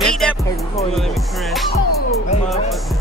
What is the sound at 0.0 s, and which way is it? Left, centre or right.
Music, centre.